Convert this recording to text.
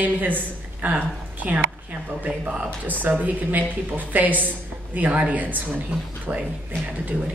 His camp, Camp Obey Bob, just so that he could make people face the audience when he played. They had to do what